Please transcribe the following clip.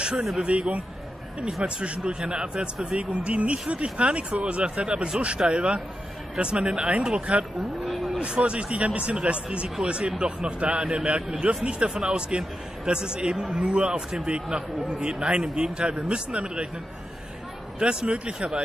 Schöne Bewegung, nämlich mal zwischendurch eine Abwärtsbewegung, die nicht wirklich Panik verursacht hat, aber so steil war, dass man den Eindruck hat, vorsichtig, ein bisschen Restrisiko ist eben doch noch da an den Märkten. Wir dürfen nicht davon ausgehen, dass es eben nur auf dem Weg nach oben geht. Nein, im Gegenteil, wir müssen damit rechnen, dass möglicherweise